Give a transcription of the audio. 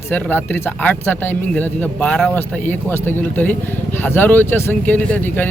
Sir, रात्रीचा 8चा timing दिला, तिथं 12 वाजता 1 वाजता गेलो तरी हजारोच्या संख्येने त्या ठिकाणी.